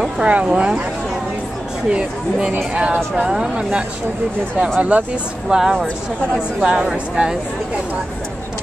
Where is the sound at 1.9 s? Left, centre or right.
Centre.